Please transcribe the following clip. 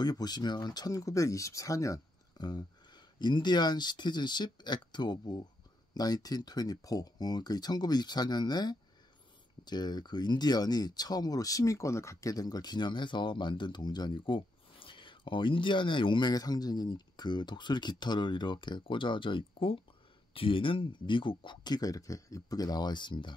여기 보시면 1924년 Indian Citizenship Act of 1924, 그 1924년에 이제 그 인디언이 처음으로 시민권을 갖게 된 걸 기념해서 만든 동전이고, 인디안의 용맹의 상징인 그 독수리 깃털을 이렇게 꽂아져 있고 뒤에는 미국 국기가 이렇게 이쁘게 나와 있습니다.